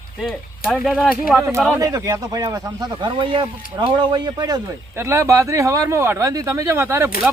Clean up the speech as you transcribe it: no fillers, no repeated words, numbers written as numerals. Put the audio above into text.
તે તમે બે જણા શું વાતો કરો? નહીં તો ઘેર તો પડ્યા હવે સમસા તો ઘર હોય, રહોડો હોય, પડ્યો જ હોય. એટલે બાજરી હવારમાં વાઢવાની, તમે જેમ અત્યારે ભૂલા.